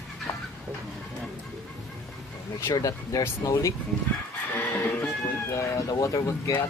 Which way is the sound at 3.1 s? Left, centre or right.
Left.